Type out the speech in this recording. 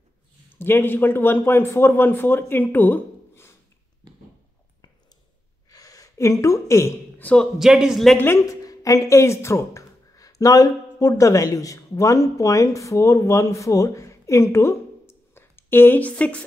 Z is equal to 1.414 into A. So Z is leg length and A is throat. Now I will put the values 1.414 into A is 6